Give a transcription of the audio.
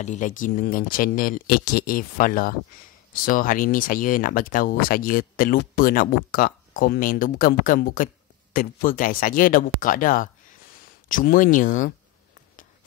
Kembali lagi dengan channel AKA Fala. So hari ni saya nak bagi tahu saya terlupa nak buka komen tu. Bukan terlupa guys. Saya dah buka dah. Cumanya